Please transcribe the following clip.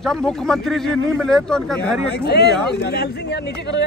जब मुख्यमंत्री जी नहीं मिले तो उनका धैर्य टूट गया।